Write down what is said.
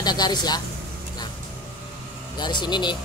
Ada garis ya. Nah, garis ini nih.